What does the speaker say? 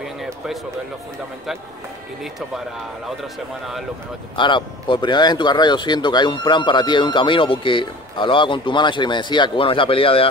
Bien el peso, que es lo fundamental, y listo para la otra semana dar lo mejor. Ahora, por primera vez en tu carrera yo siento que hay un plan para ti, hay un camino, porque hablaba con tu manager y me decía que bueno, es la pelea de